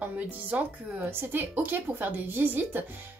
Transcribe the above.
En me disant que c'était ok pour faire des visites.